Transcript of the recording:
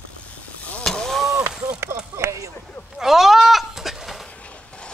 Oh!